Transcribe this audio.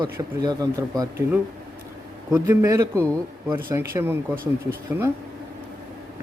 పక్ష ప్రజాతంత్ర పార్టీలు కొద్ది మేరకు వారి సంక్షేమం కోసం చూస్తున్న.